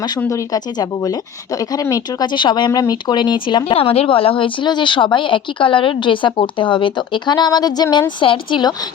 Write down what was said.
সুন্দরীর কাছে যাব বলে। তো এখানে মেট্রোর কাছে সবাই আমরা মিট করে নিয়েছিলাম। আমাদের বলা হয়েছিল যে সবাই একই কালারের ড্রেস আপ পরতে হবে। তো এখানে আমাদের যে মেন স্যার ছিল।